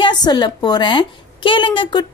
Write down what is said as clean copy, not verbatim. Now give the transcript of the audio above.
சொல்ல போறேன், கேளுங்க.